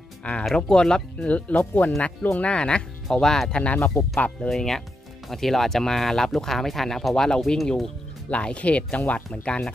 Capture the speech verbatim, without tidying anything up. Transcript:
อ่ารบกวนรับรบกวนนัดล่วงหน้านะ เพราะว่าถ้านัดมาปุบปับเลยอย่างเงี้ยบางทีเราอาจจะมารับลูกค้าไม่ทันนะ เพราะว่าเราวิ่งอยู่หลายเขตจังหวัดเหมือนกันนะ